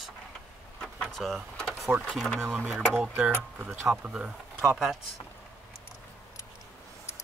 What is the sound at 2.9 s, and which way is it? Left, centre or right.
Speech, centre.